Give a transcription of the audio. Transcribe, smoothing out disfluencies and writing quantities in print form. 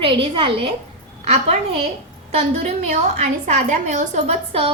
Ready झाले. आपण हे तंदुरी मेयो आणि साध्या मेयोसोबत सर्व.